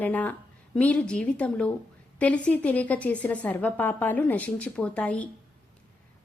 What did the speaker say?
వలన మీరు జీవితంలో తెలిసి తెలియక చేసిన సర్వపాపాలు నశించిపోతాయి.